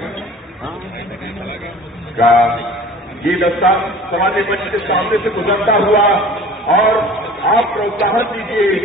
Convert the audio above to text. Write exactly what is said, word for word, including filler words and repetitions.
का ये दस्ता सलामी मंच के सामने से गुजरता हुआ और आप प्रोत्साहन दीजिए।